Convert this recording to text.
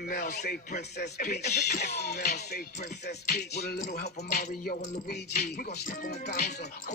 Save Princess Peach. SML save Princess Peach. With a little help from Mario and Luigi. We gon' step on Bowser.